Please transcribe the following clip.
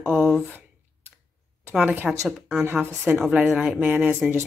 Of tomato ketchup and half a sin of Light of the Night mayonnaise, and just